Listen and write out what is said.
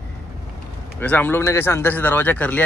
वैसे हम लोग ने कैसे अंदर से दरवाजा कर लिया।